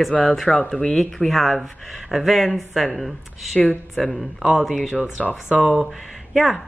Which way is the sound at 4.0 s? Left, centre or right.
Left.